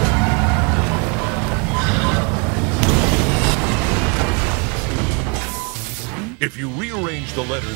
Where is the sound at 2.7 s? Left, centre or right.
Centre.